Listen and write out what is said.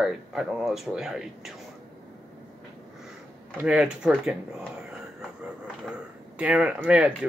I don't know that's really how you do it. I may have to freaking... Damn it, I may have to do